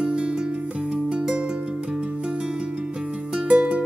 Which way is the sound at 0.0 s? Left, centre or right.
Right.